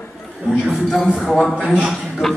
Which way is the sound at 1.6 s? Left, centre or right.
Right.